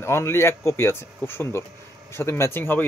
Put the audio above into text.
Only এক copy আছে, খুব সুন্দর, এর সাথে ম্যাচিং হবে।